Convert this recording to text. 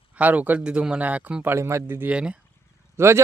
સારું કરી દીધું મને, આ ખંપાળી મારી દીધી એને. જોજે.